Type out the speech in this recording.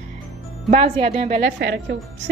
Baseado em A Bela e a Fera, que eu